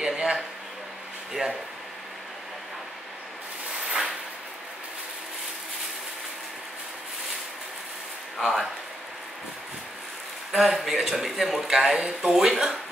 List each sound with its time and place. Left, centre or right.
0.0 s a sound: centre
1.3 s speech: centre
8.4 s speech: centre
10.5 s speech: centre
12.0 s speech: centre
12.3 s speech: centre